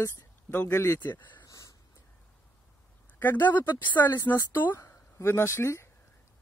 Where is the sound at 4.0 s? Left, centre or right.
Left.